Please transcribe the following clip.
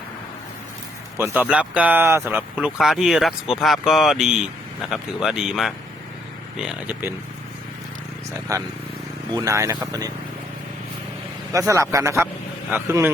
ผลตอบรับก็สำหรับคุณลูกค้าที่รักสุขภาพก็ดีนะครับ ถือว่าดีมาก เนี่ยก็จะเป็น สายพันธุ์บูนายนะครับตัวนี้ ก็สลับกันนะครับครึ่งหนึ่ง